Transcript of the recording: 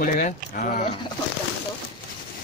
Boleh kan? Boleh.